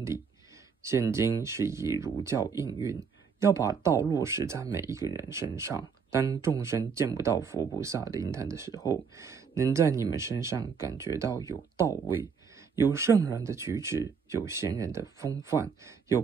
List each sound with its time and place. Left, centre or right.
0.8 s speech: centre
8.7 s speech: centre
9.1 s speech: centre
12.9 s speech: centre